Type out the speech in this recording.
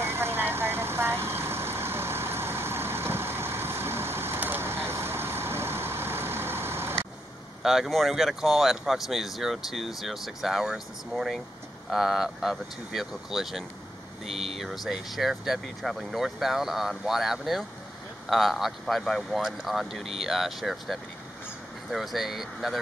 29 fire dispatch. Good morning. We got a call at approximately 02:06 hours this morning of a two-vehicle collision. The was a sheriff deputy traveling northbound on Watt Avenue, occupied by one on-duty sheriff's deputy. There was another